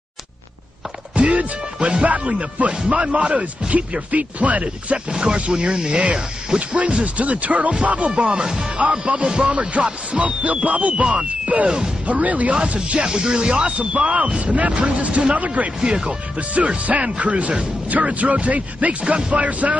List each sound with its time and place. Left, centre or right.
1.1 s music: right
2.0 s speech: right
5.1 s speech: right
8.1 s speech: right